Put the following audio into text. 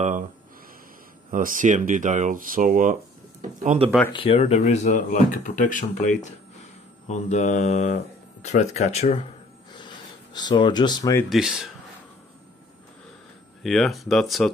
CMD diode. So on the back here there is like a protection plate on the threadcatcher. So I just made this. Yeah, that's a